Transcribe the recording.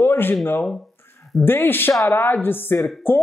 Hoje não, deixará de ser.